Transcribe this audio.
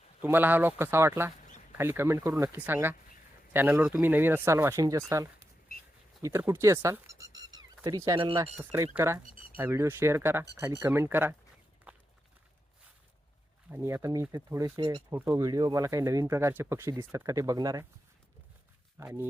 तुम्हाला हा व्लॉग कसा वाटला खाली कमेंट करून नक्की सांगा. चॅनलवर तुम्ही नवीन असाल, वाशिमचे असाल, इतर कुठचे असाल तरी चॅनलला सबस्क्राईब करा, हा व्हिडिओ शेअर करा, खाली कमेंट करा. आणि आता मी इथे थोडेसे फोटो, व्हिडिओ, मला काही नवीन प्रकारचे पक्षी दिसतात का ते बघणार आहे. आणि.